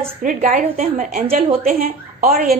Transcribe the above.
Spirit guide होते हैं, हमारे एंजल होते हैं और ये।